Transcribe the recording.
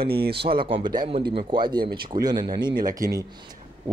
Ni swala kwamba Diamond imekuwaje, imechukuliwa na nini, lakini.